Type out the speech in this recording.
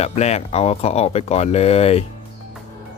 ดับแรกเอาเขาออกไปก่อนเลย